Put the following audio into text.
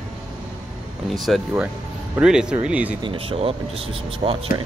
When you said you were. But really, it's a really easy thing to show up and just do some squats, right?